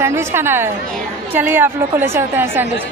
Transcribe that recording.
Sandwich खाना है, चलिए आप लोग को ले चलते हैं सैंडविच।